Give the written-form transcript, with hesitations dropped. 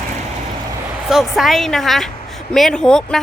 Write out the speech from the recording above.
โศกไซนะคะ เมตร 6นะ